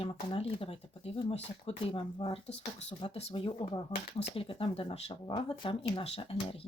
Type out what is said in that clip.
Каналі і давайте подивимося, куди вам варто сфокусувати свою увагу, оскільки там, де наша увага, там і наша енергія.